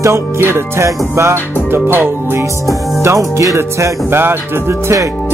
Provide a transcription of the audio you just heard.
Don't get attacked by the police. Don't get attacked by the detective.